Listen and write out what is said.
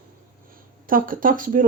Так собі.